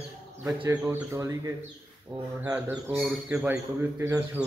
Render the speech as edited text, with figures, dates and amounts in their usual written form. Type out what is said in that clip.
बच्चे को टटोली के और हैदर को और उसके भाई को भी उसके घर छोड़।